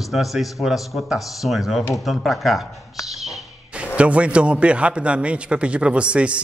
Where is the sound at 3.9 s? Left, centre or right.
Right.